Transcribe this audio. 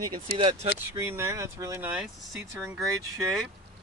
You can see that touch screen there. That's really nice. The seats are in great shape.